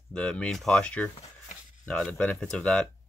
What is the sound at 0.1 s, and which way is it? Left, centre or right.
Speech, centre.